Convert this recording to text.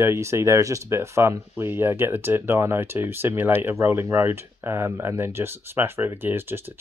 You see there is just a bit of fun. We get the dyno to simulate a rolling road and then just smash through the gears just to